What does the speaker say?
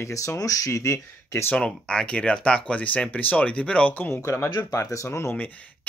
Che sono usciti, che sono anche in realtà quasi sempre i soliti, però comunque la maggior parte sono nomi.